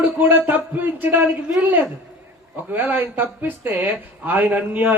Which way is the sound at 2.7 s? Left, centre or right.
Right.